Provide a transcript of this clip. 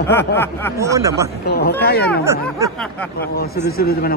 Oo naman. Oo, kaya naman. Oo, sunod-sunod naman.